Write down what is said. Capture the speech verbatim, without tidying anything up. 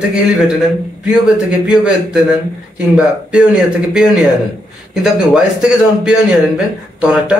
থেকে এলিভেটে নেন, পিওপে থেকে পিওপেতে নেন, কিংবা পেওনিয়ার থেকে পেওনিয়ার নেন। কিন্তু আপনি ওয়াইজ থেকে যখন পেওনিয়ার নেবেন তখন একটা।